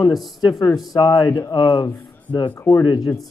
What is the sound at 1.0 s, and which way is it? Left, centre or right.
Speech, left.